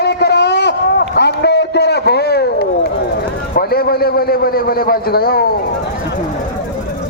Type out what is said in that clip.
करा अंगावर तेरा भो. भले भले भले भले भले बाजू गयो.